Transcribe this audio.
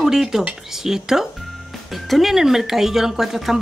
Euritos. Pero si esto ni en el mercadillo lo encuentras tan